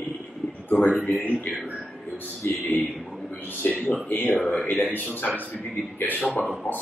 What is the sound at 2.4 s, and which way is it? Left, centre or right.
A man's voice, left.